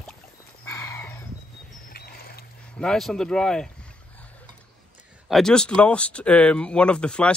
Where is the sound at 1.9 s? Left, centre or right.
Left.